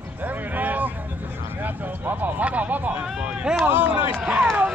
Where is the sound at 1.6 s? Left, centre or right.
Right.